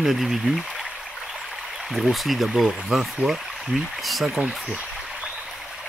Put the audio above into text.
Individu grossit d'abord 20 fois, puis 50 fois.